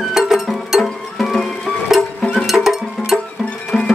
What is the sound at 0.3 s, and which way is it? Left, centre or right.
Music, centre.